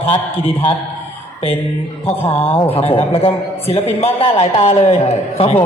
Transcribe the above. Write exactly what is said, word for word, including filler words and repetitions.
พัฒน์กิติทัศน์เป็นพ่อค้าว ครับผม นะครับแล้วก็ศิลปินมากหน้าหลายตาเลย ใช่ ครับผม